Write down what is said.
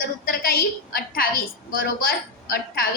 तर उत्तर काय येईल? 28, बरोबर 28.